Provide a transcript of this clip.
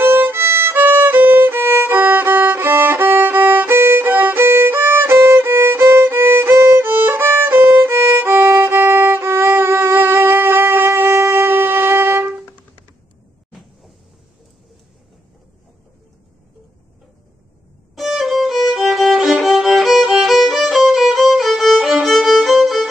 (no speech)